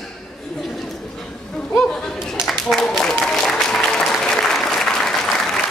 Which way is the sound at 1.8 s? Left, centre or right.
Centre.